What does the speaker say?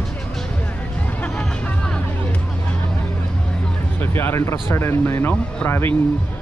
So if you are interested in, you know, driving